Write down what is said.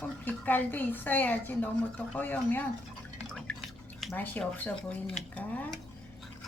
빛깔도 있어야지 너무 또 허여면 맛이 없어 보이니까.